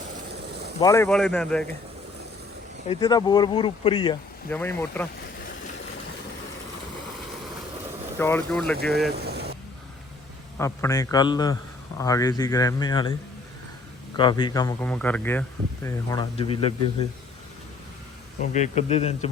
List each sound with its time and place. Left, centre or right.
0.8 s speech: centre
2.9 s speech: centre
4.5 s speech: centre
8.2 s speech: centre
9.1 s vehicle: right
10.6 s speech: centre
14.2 s speech: centre
18.5 s speech: left